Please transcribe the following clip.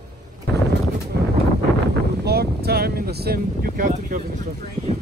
Long time in the same Yucatan Cabinet.